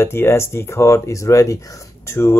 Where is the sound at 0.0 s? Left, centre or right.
Left.